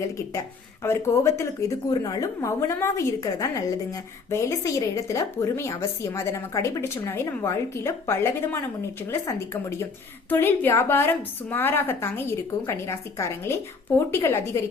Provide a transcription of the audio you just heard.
கிட்ட. அவர் கோபத்தில் எது கூறினாலும் மௌனமாக இருக்கிறதா நல்லதுங்க. வேலை செய்யற இடத்துல பொறுமை அவசியம். அதை நம்ம கடைபிடிச்சோம்னாலே நம்ம வாழ்க்கையில பலவிதமான முன்னேற்றங்களை சந்திக்க முடியும். தொழில் வியாபாரம் சுமாராகத்தாங்க இருக்கும் கன்னிராசிக்காரங்களே. போட்டிகள் அதிகரிக்கும்.